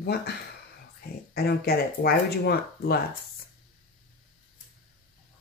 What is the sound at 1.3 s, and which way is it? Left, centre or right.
Speech, left.